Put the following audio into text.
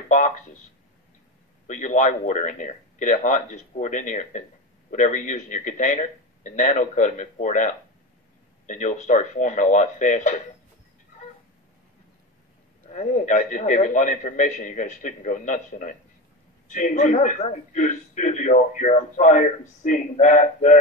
Boxes. Put your lye water in there. Get it hot and just pour it in there. And whatever you use in your container, and nanocut them and pour it out. And you'll start forming a lot faster. Right. I just gave you a lot of information. You're going to sleep and go nuts tonight. Changing this studio here. I'm tired of seeing that.